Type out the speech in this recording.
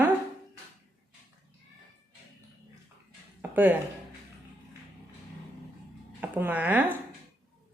அப்பு அப்புமா.